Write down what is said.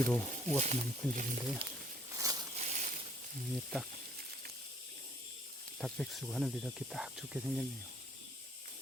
도 오가피나무 큰 집인데요. 이게 딱 닭백숙 하는데 이렇게 딱 좋게 생겼네요.